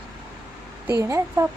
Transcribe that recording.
देण्याचा.